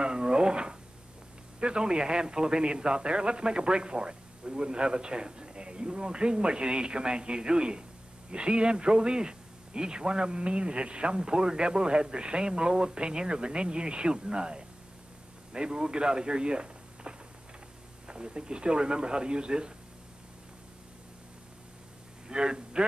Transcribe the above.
Row. There's only a handful of Indians out there. Let's make a break for it. We wouldn't have a chance. You don't think much of these Comanches, do you? You see them trophies? Each one of them means that some poor devil had the same low opinion of an Indian shooting eye. Maybe we'll get out of here yet. Do you think you still remember how to use this? You're